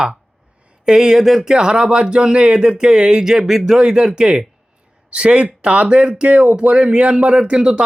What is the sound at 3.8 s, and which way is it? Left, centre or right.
Speech, right.